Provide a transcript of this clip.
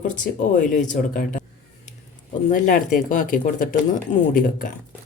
കുറച്ച് ഓയിൽ ഒഴിച്ച് കൊടുക്കാം കേട്ടോ. ഒന്ന് എല്ലായിടത്തേക്കും ആക്കി കൊടുത്തിട്ടൊന്ന് മൂടി വെക്കാം.